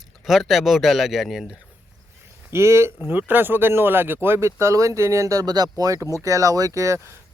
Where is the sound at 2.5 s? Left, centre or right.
Right.